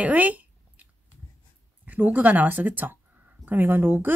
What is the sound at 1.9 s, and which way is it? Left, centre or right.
Speech, right.